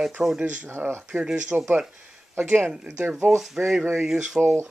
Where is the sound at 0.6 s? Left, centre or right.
Right.